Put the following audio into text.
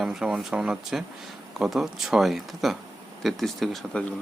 M সমান সমান হচ্ছে কত? 6, তাই তো? 33 থেকে 27 গেলে।